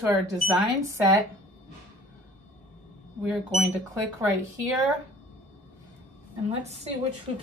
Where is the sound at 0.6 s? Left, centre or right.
Centre.